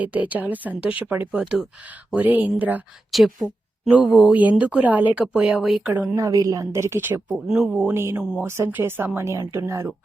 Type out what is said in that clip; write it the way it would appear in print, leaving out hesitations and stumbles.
అయితే చాలా సంతోషపడిపోతూ, ఒరే ఇంద్ర చెప్పు, నువ్వు ఎందుకు రాలేకపోయావో ఇక్కడ ఉన్న వీళ్ళందరికీ చెప్పు, నువ్వు నేను మోసం చేశామని అంటున్నారు.